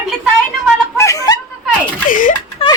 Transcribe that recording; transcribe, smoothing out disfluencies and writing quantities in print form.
म्हटली, ताईनं मला फसवलं का काय?